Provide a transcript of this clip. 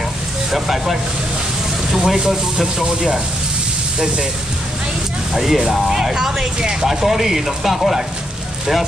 200块，猪灰哥、猪成熟起来，谢谢。阿姨来，来多利200块来，不要。